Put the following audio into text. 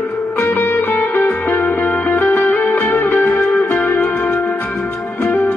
(no speech)